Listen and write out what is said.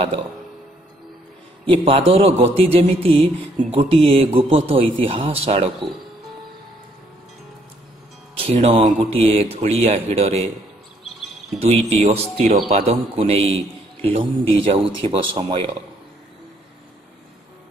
ପାଦ। ଏ ପାଦର ଗତି ଯେମିତି ଗୋଟିଏ ଗୁପତ ଇତିହାସ ଆଡ଼କୁ। କ୍ଷୀଣ ଗୋଟିଏ ଧୂଳିଆ ହିଡ଼ରେ ଦୁଇଟି ଅସ୍ଥିର ପାଦଙ୍କୁ ନେଇ ଲମ୍ବି ଯାଉଥିବ ସମୟ।